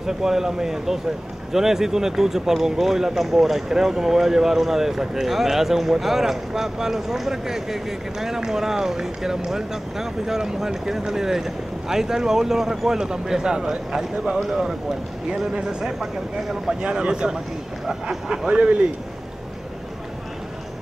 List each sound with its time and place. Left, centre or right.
0.0 s speech: centre
16.8 s speech: centre